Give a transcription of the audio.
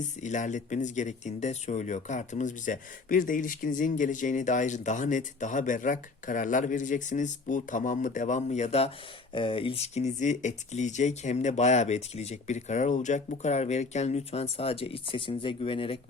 İlerletmeniz gerektiğini de söylüyor kartımız bize. Bir de ilişkinizin geleceğine dair daha net, daha berrak kararlar vereceksiniz. Bu tamam mı, devam mı ya da ilişkinizi etkileyecek, hem de bayağı bir etkileyecek bir karar olacak. Bu karar verirken lütfen sadece iç sesinize güvenerek.